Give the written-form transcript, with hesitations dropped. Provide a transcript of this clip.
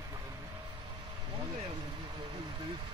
Onu da yazın. %100.